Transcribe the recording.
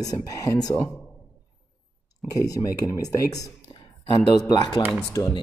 This in pencil, in case you make any mistakes, and those black lines done.